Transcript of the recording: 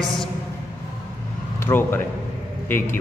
Throw करें एक ही।